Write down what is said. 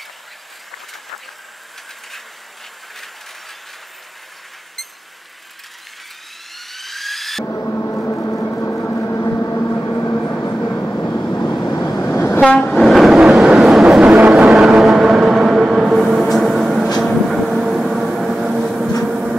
(no speech)